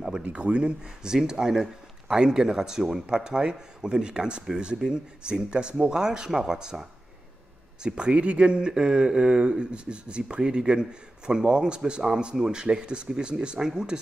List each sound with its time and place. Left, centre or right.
0.2 s speech: right